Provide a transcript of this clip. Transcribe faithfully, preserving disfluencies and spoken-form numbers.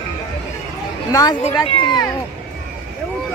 मैं बैठी नहीं हूँ।